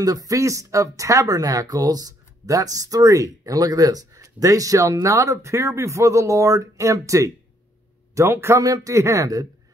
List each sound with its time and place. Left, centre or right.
0.0 s speech: right
8.5 s speech: right